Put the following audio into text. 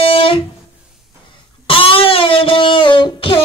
I don't care.